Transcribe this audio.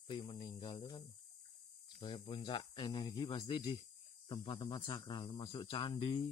Meninggal itu kan sebagai puncak energi pasti di tempat-tempat sakral, termasuk candi.